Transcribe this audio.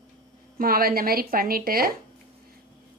மாவை இந்த மாதிரி பண்ணிவிட்டு.